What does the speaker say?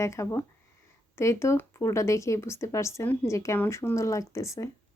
দেখাবো। তো এই তো ফুলটা দেখেই বুঝতে পারছেন যে কেমন সুন্দর লাগতেছে।